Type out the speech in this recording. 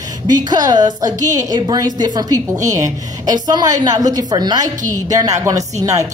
Because, again, it brings different people in. If somebody not looking for Nike, they're not going to see Nike.